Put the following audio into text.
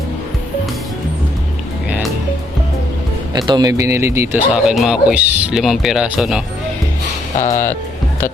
Ayan. Ito, may binili dito sa akin, mga kuys, 5 piraso, no. At